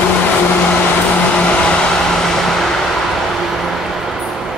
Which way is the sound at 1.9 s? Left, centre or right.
Centre.